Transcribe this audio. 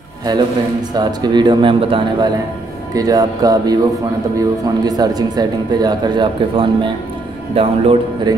Hello friends, आज के video में हम बताने वाले हैं कि जो आपका वीवो फ़ोन है तो वीवो फ़ोन की सर्चिंग सेटिंग पे जाकर जो आपके फ़ोन में डाउनलोड रिंग।